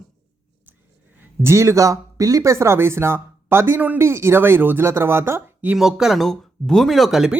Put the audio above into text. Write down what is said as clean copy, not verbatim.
జీలుగా, పిల్లి పెసర వేసిన 10 నుండి 20 రోజుల తర్వాత ఈ మొక్కలను భూమిలో కలిపి.